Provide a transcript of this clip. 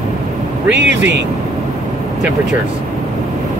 Freezing temperatures.